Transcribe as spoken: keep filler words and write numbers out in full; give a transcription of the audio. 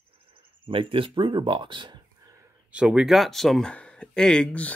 make this brooder box. So we got some eggs.